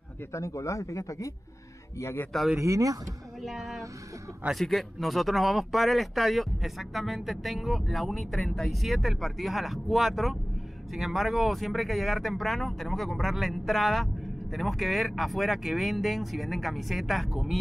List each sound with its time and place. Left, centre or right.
0.3 s speech: left
2.6 s speech: right
3.4 s speech: centre